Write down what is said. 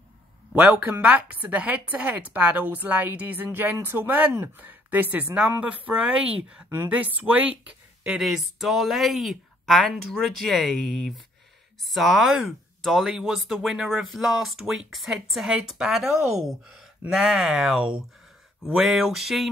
Welcome back to the head-to-head battles, ladies and gentlemen. This is number 3, and this week it is Dolly and Rajeev. So, Dolly was the winner of last week's head-to-head battle. Now, will she